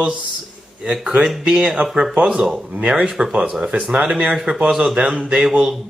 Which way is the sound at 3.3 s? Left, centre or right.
Right.